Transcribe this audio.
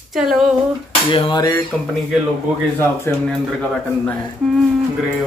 चलो, ये हमारे कंपनी के लोगों के हिसाब से हमने अंदर का पैटर्न बनाया है, ग्रे।